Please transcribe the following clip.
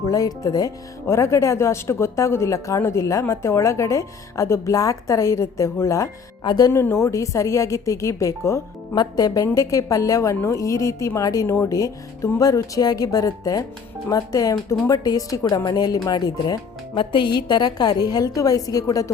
ಹುಳ ಇರ್ತದೆ. ಹೊರಗಡೆ ಅದು ಅಷ್ಟು ಗೊತ್ತಾಗೋದಿಲ್ಲ, ಕಾಣೋದಿಲ್ಲ. ಮತ್ತು ಒಳಗಡೆ ಅದು ಬ್ಲ್ಯಾಕ್ ಥರ ಇರುತ್ತೆ ಹುಳ. ಅದನ್ನು ನೋಡಿ ಸರಿಯಾಗಿ ತೆಗಿಬೇಕು. ಮತ್ತು ಬೆಂಡೆಕಾಯಿ ಪಲ್ಯವನ್ನು ಈ ರೀತಿ ಮಾಡಿ ನೋಡಿ, ತುಂಬ ರುಚಿಯಾಗಿ ಬರುತ್ತೆ ಮತ್ತು ತುಂಬ ಟೇಸ್ಟಿ ಕೂಡ ಮನೆಯಲ್ಲಿ ಮಾಡಿದರೆ. ಮತ್ತು ಈ ತರಕಾರಿ ಹೆಲ್ತ್ ವೈಸ್ಗೆ ಕೂಡ.